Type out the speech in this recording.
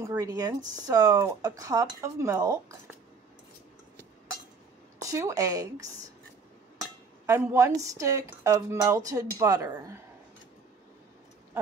Ingredients, so a cup of milk, 2 eggs, and 1 stick of melted butter.